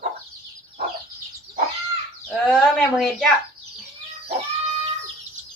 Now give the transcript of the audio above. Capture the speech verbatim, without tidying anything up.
เออ แม่บ่เห็นเจ้า